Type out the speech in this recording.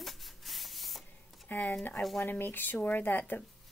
And I want to make sure that the